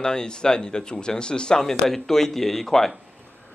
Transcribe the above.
当于在你的主程式上面再去堆叠一块。